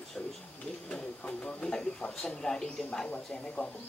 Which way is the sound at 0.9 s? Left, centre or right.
Centre.